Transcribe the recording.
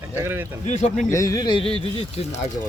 সব নিন। এই আগে।